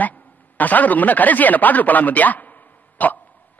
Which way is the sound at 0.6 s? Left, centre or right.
Left.